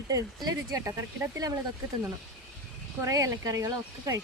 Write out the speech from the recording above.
നല്ല രുചി കേട്ടോ. കർക്കിടകത്തിൽ നമ്മളിതൊക്കെ തിന്നണം. കുറേ ഇലക്കറികളൊക്കെ കഴിക്കണം.